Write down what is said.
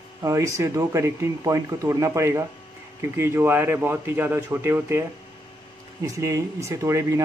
इस दो connecting point को तोड़ना पड़ेगा, क्योंकि जो वायर है बहुत ही ज़्यादा छोटे होते हैं, इसलिए इसे तोड़े बिना।